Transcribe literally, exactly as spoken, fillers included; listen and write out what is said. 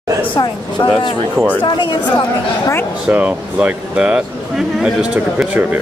Starting. So that's record. Starting and stopping, right? So like that, I just took a picture of you.